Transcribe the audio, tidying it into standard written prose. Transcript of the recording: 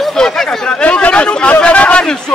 Afei mama ne nsuo.